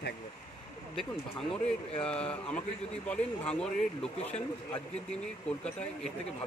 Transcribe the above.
থাকবে? দেখুন, ভাঙড়ের আমাকে যদি বলেন, ভাঙড়ের লোকেশন আজকের দিনে কলকাতায় এর থেকে ভালো।